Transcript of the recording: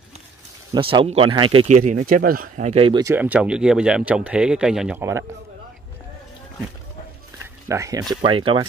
Nó sống, còn hai cây kia thì nó chết mất rồi. Hai cây bữa trước em trồng chỗ kia, bây giờ em trồng thế cái cây nhỏ nhỏ vào đó. Đây em sẽ quay các bác.